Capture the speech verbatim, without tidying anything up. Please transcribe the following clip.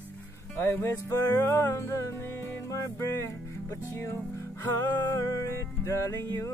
I whisper underneath my breath, but you heard it, darling, you.